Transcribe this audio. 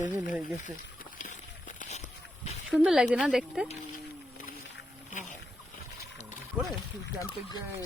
হয়ে গেছে। সুন্দর লাগছে না দেখতে? করে ক্যাম্পে।